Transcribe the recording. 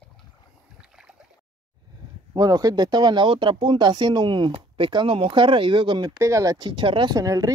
Bueno, gente, estaba en la otra punta haciendo un pescando mojarra y veo que me pega la chicharrazo en el río.